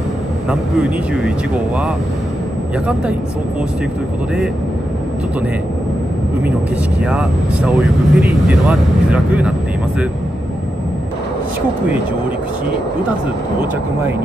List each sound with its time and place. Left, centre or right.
0.5 s speech: centre
7.0 s speech: centre